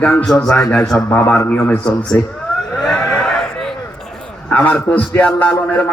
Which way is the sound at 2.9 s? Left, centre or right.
Centre.